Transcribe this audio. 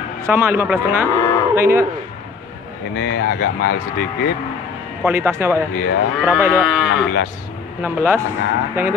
Sama 15,5. Yang ini, Pak? Ini agak mahal sedikit. Kualitasnya, Pak ya? Iya. Berapa itu, Pak? 16. 16. Setengah. Yang itu?